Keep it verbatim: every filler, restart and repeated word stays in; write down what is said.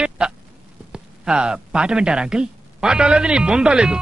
ఆ, పాట వింటారా అంకుల్? పాట లేదు, నీ బొంద లేదు.